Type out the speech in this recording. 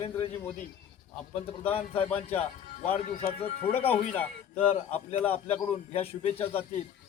नरेंद्रजी मोदी पंतप्रधान साहेबांच्या वाढदिवसाचं थोडं का होईना तर आपल्याला आपल्याकडून ह्या शुभेच्छा जातील.